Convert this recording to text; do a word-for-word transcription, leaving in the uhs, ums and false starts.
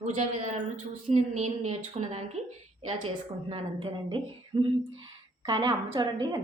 పూజా విధానంలో చూసి నేను నేర్చుకున్న దానికి ఇలా చేసుకుంటున్నాను అంతేనండి. కానీ అమ్మ చూడండి.